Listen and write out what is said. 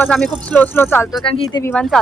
आम्ही खूप slow slow चालतो, कारण की इथे विमान.